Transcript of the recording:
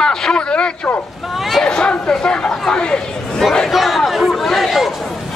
Su derecho. Cesantes en las calles, reclama sus derechos.